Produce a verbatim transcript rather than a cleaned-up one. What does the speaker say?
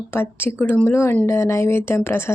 పచ్చి కుడుములు అండ్ నైవేద్యం ప్రసాదం.